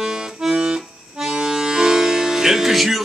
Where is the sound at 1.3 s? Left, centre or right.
Centre.